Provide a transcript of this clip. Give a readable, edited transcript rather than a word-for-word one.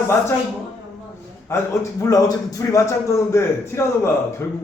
맞짱 아니 몰라. 어쨌든 둘이 맞짱 떠는데 티라노가 결국.